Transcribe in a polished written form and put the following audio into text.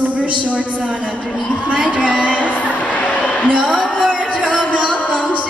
Silver shorts on underneath my dress. No wardrobe malfunction.